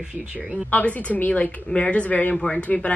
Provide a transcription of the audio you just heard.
Future. Obviously to me, like, marriage is very important to me, but